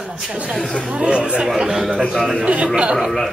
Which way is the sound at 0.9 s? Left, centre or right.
Right.